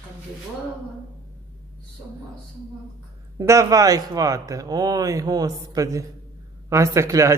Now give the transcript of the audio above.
Одевала сама Самвелка. Давай, хватит. Ой, господи. Ася клять.